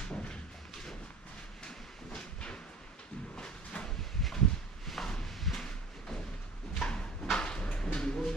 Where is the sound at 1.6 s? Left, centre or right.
Left.